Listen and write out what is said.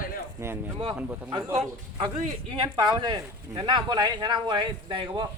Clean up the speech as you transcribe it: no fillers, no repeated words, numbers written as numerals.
แม่นๆมันบ่ทำงาน เอาคืออีหยังเปล่าใช่แต่น้ำบ่ไหลแต่น้ำบ่ไหลใดก็บ่